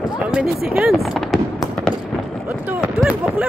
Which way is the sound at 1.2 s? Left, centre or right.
Centre.